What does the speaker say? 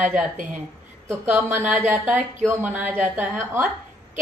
जाते हैं। तो कब मनाया जाता है, क्यों मनाया जाता है और